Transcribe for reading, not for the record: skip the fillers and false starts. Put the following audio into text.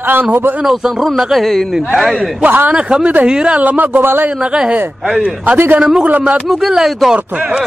Aan hubo inuusan run naqa haynin. Waxaana ka mida Hiiraan lama gobolay naqahe. Adigana mug lamaad mugilay doorto.